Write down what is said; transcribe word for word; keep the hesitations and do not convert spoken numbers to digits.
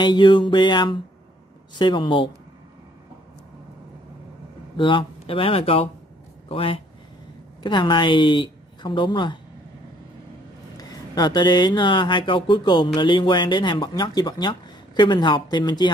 A dương B âm C bằng một. Được không? Đáp án là câu câu A. Cái thằng này không đúng rồi. Rồi tới đến uh, hai câu cuối cùng là liên quan đến hàm bậc nhất chia bậc nhất. Khi mình học thì mình chỉ